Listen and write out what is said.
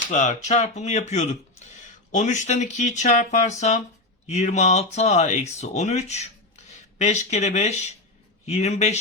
Çarpımı yapıyorduk. 13'ten 2'yi çarparsam 26a eksi 13. 5 kere 5 25.